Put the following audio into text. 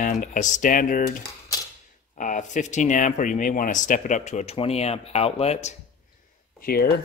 And a standard 15 amp, or you may want to step it up to a 20 amp outlet here.